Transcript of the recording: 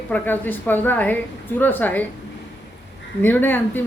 प्रकारची स्पर्धा आहे, चुरस आहे. निर्णय अंतिम.